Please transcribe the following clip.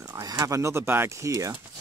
I have another bag here.